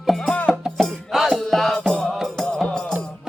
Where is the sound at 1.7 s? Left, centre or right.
Left.